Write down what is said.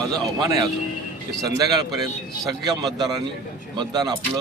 माझं आव्हान आहे अजून की संध्याकाळपर्यंत सगळ्या मतदारांनी मतदान आपलं.